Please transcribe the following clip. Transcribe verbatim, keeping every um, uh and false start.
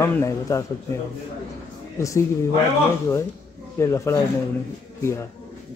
हम नहीं बता सकते हैं। उसी के विवाद में जो है ये लफड़ा इन्होंने किया।